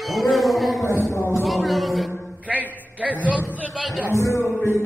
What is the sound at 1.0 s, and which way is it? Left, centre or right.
Speech, left.